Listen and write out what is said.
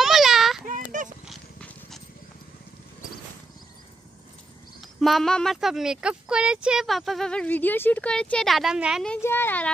কমলা। মামা আমার সব মেকআপ করেছে, পাপা বাবার ভিডিও শুট করেছে, দাদা ম্যানেজার, আর।